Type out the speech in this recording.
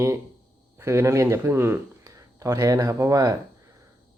คือนักเรียนอย่าเพิ่ง ท้อแท้นะครับ เพราะว่า